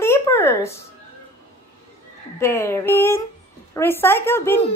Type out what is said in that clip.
Slippers. Very recycle bin.